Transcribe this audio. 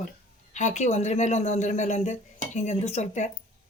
ಹಾಕಿ ಒಂದ್ರ ಮೇಲೆ ಒಂದು, ಒಂದ್ರ ಮೇಲೆ ಒಂದು ಹಿಂಗಂದು ಸ್ವಲ್ಪ.